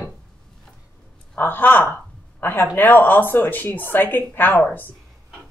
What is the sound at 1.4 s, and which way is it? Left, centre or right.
Speech, left.